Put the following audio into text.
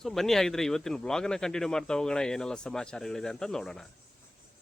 So ಬನ್ನಿ ಹಾಗಿದ್ರೆ ಇವತ್ತಿನ ಬ್ಲಾಗನ್ನ ಕಂಟಿನ್ಯೂ ಮಾಡ್ತಾ ಹೋಗೋಣ. ಏನೆಲ್ಲ ಸಮಾಚಾರಗಳಿದೆ ಅಂತ ನೋಡೋಣ.